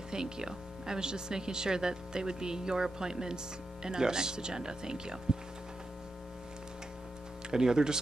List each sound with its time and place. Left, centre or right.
0.1 s speech: right
7.5 s speech: right